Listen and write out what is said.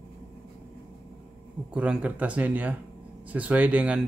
Ukuran kertasnya ini ya, sesuai dengan